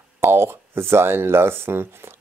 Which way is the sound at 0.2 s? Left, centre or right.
Right.